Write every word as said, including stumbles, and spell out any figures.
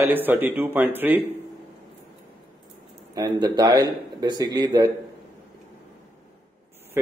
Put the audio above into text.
Is thirty-two point three, and the dial basically that.